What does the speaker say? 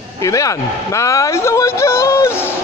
Yun na yan. Nice naman, Josh!